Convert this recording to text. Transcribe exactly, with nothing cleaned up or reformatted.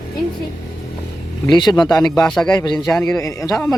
Insect. Glisod man ta anig basa, guys, pasensyahan gyud. Unsa man?